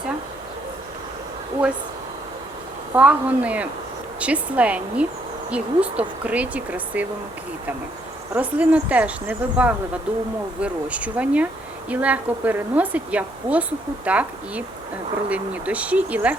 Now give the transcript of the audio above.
Ось пагони численні і густо вкриті красивими квітами. Рослина теж невибаглива до умов вирощування і легко переносить як посуху, так і проливні дощі, і легко.